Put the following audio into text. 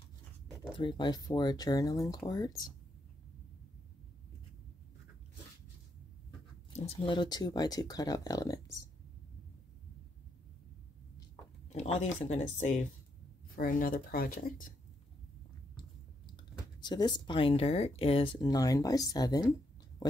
3x4 journaling cards, and some little 2x2 cutout elements. And all these I'm going to save for another project. So this binder is 9 by 7 with